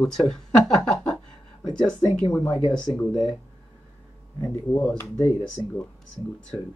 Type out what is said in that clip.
Two. I'm just thinking we might get a single there, and it was indeed a single two.